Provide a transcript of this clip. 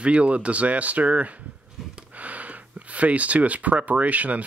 Reveal a disaster. Phase 2 is preparation, and